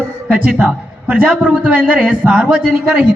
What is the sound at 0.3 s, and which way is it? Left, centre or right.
A man's voice, right.